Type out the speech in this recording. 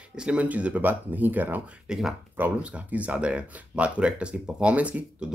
इसलिए मैं उन चीज़ों पर बात नहीं कर रहा हूँ। लेकिन हाँ, प्रॉब्लम्स काफ़ी ज़्यादा है। बात करूँ एक्टर्स की परफॉर्मेंस की तो।